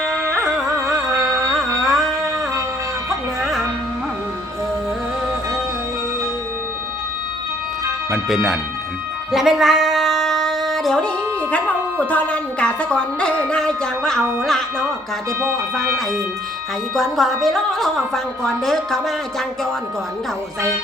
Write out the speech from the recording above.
คนงามเอ๋ย มันเป็นอัน และแม่นว่าเดี๋ยวนี้คันเว้าเท่านั้นกะสะก่อนเด้อนายจังว่าเอาละเนาะกะได้พ่อฟังได้ให้ก่อนขอไปรอฟังก่อนเด้อเข้ามาจังจอนก่อนเข้าใส่